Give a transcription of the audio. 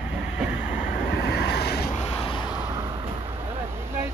Evet,